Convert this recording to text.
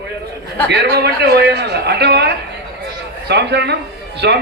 గేరుబాబు అంటే ఓయనాలా అంటావా? స్వామి శరణం. స్వామి.